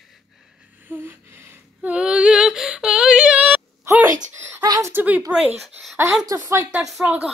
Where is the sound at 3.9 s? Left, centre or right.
Right.